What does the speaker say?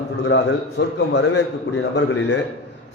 சொல்கிறார்கள், சொர்க்கம் வரவேற்கக்கூடிய நபர்களிலே.